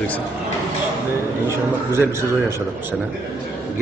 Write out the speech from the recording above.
İnşallah güzel bir sezon yaşadık bu sene.